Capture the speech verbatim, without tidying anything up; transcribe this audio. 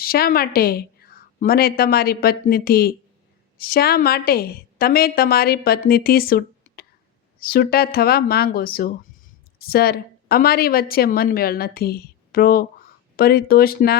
શા માટે મને તમારી પત્નીથી શા માટે તમે તમારી પત્નીથી છૂટા થવા માંગો છો? સર, અમારી વચ્ચે મનમેળ નથી. પ્રો. પરિતોષના.